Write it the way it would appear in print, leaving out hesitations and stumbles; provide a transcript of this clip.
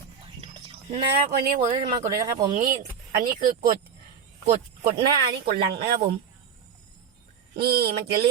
นะครับวันนี้ผมก็จะมากดเลยนะครับผมนี่อันนี้คือกดหน้าอันนี้กดหลังนะครับผม นี่มันจะเลื่อน